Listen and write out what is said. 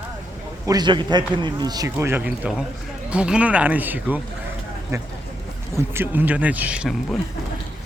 우리 저기 대표님이시고 저긴 또 부부는 아니시고, 네. 운전해 주시는 분.